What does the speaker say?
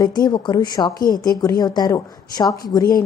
ప్రతి ఒక్కరూ షాక్కి అయితే గురి అవుతారు. షాక్కి గురి అయిన.